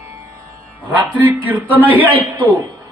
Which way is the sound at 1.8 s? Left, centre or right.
Right.